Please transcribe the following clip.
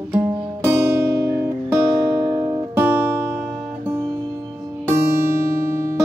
(no speech)